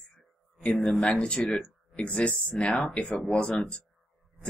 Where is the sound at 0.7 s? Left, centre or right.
Centre.